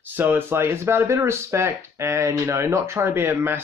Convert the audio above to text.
So it's like, it's about a bit of respect and, you know, not trying to be a